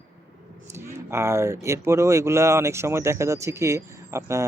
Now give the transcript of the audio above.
আর এরপরেও এগুলা অনেক সময় দেখা যাচ্ছে কি আপনার।